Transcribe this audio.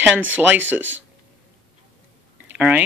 10 slices. All right.